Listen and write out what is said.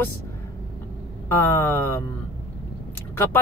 Kapag